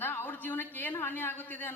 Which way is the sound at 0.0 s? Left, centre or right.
Left.